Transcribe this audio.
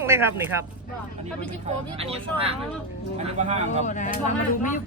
เลยครับนี่ครับ ถ้าพี่จิโกพี่โกชอบ อันนี้ว่าห้างครับ เรามาดูมิยุ